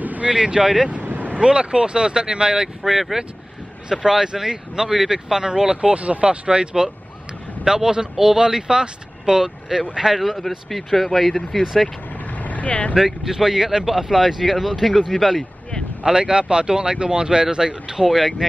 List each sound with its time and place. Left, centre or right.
0.3 s speech: right
1.0 s vehicle: right
1.4 s speech: right
2.8 s speech: centre
3.9 s speech: centre
5.8 s speech: right
6.2 s speech: right; by 11.6 s centre
12.3 s vehicle: left
12.9 s speech: centre
16.0 s speech: right
18.0 s speech: centre